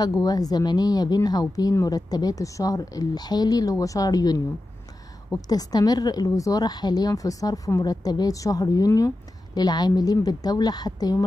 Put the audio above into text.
فجوة زمنية بينها وبين مرتبات الشهر الحالي اللي هو شهر يونيو. وبتستمر الوزارة حاليا في صرف مرتبات شهر يونيو للعاملين بالدولة حتى يوم.